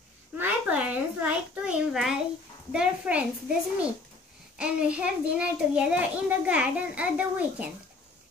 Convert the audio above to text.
My parents like to invite their friends, that's me, and we have dinner together in the garden at the weekend.